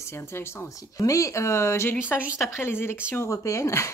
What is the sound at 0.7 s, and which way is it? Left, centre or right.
Speech, left.